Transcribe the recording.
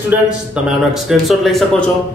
Students, તમે આનો એક સ્ક્રીનશોટ લઈ શકો છો.